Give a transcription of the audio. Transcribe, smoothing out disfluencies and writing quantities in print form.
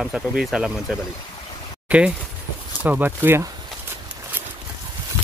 Satu hobi, salam bonsai Bali. Oke, sobatku ya.